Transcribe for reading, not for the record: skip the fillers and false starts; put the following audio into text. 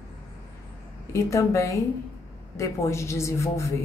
E também, depois de desenvolver.